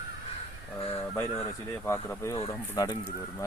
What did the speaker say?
பைரவர சிலையை பார்க்குறப்பயே உடம்பு நடுங்குது ஒரு மாதிரி.